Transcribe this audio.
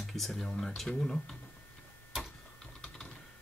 Aquí sería un H1.